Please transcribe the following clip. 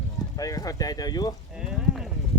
ไปก็เข้าใจเจ้าอยู่ เออ